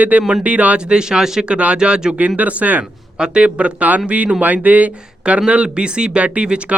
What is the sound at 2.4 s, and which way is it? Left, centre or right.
Speech, right.